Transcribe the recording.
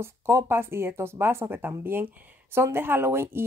Copas y estos vasos que también son de Halloween. Y